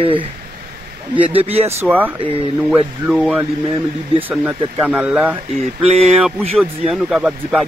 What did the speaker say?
Depi yè swa, nou wè dlo an li menm, li desann nan tèt kanal la. E plen an pou jodi an, nou kapab di pa.